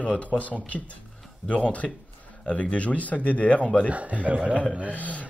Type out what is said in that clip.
300 kits de rentrée avec des jolis sacs DDR emballés. Ben voilà, ouais.